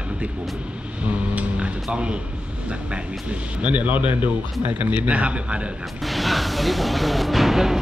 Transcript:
มันติดหัวหมู อาจจะต้องดัดแปลงนิดนึง แล้วเดี๋ยวเราเดินดูข้างในกันนิดนึง นะครับเดี๋ยวพาเดินครับ ตอนนี้ผมมาดูเครื่อง